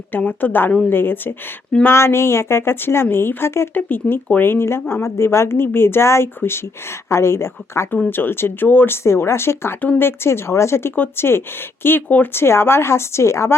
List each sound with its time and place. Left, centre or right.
0.1 s speech: left
3.8 s speech: left
8.0 s speech: left
9.0 s speech: left